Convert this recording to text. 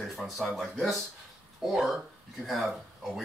Front side like this, or you can have a